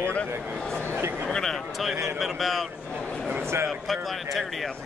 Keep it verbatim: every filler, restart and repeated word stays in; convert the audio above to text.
Florida. We're going to tell you a little bit about uh, pipeline integrity applications.